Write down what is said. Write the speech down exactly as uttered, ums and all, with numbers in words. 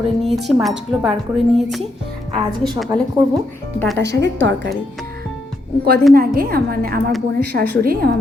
করে নিয়েছি, মাছগুলো বার করে নিয়েছি। আর আজকে সকালে করব ডাঁটা শাকের তরকারি। কদিন আগে মানে আমার বোনের শাশুড়ি আমার।